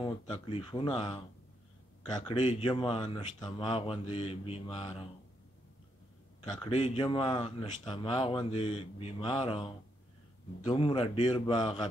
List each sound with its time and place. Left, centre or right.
0.0 s speech: centre
6.5 s speech: centre